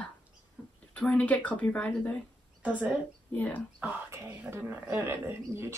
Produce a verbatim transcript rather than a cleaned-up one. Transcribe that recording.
Won't it get copyrighted though? Does it? Yeah. Oh, okay. I didn't know. I don't know the YouTube.